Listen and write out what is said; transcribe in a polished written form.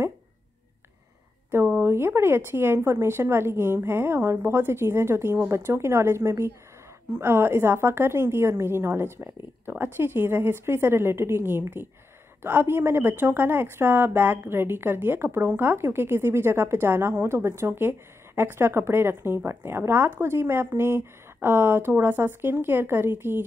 तो ये बड़ी अच्छी है, इंफॉर्मेशन वाली गेम है और बहुत सी चीज़ें जो थी वो बच्चों की नॉलेज में भी इजाफ़ा कर रही थी और मेरी नॉलेज में भी, तो अच्छी चीज़ है, हिस्ट्री से रिलेटेड ये गेम थी। तो अब ये मैंने बच्चों का ना extra bag ready कर दिया कपड़ों का, क्योंकि किसी भी जगह पे जाना हो तो बच्चों के एक्स्ट्रा कपड़े रखने ही पड़ते हैं। अब रात को जी मैं अपने थोड़ा सा स्किन केयर कर रही थी।